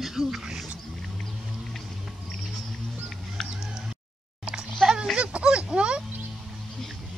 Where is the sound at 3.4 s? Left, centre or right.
Centre.